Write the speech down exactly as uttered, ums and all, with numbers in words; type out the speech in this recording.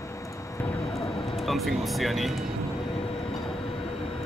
Don't think we'll see any.